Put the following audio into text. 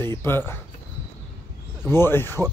But what